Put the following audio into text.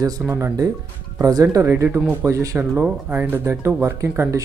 చేస్తున్నానండి. Present ready to move పొజిషన్లో and that working condition.